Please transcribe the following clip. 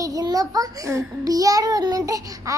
ഇരുന്നപ്പോ beer വന്നിട്ട്.